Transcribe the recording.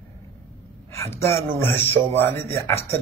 Haddaanu nahay Soomaalidii Carta.